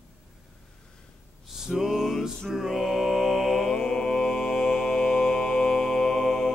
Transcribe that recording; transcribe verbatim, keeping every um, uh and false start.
So strong.